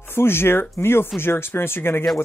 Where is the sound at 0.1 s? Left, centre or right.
Left.